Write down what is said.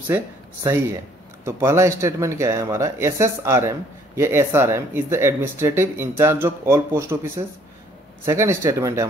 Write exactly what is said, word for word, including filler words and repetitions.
से सही है। तो पहला स्टेटमेंट क्या है हमारा, S S R M या S R M is the administrative in charge of all post offices. Second statement है।